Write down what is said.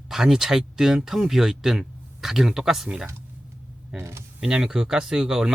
반이 차 있든 텅 비어 있든 가격은 똑같습니다. 예, 왜냐하면 그 가스가 얼마.